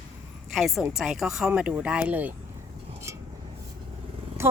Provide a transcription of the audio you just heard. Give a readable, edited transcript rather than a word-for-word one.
ใครสนใจก็เข้ามาดูได้เลย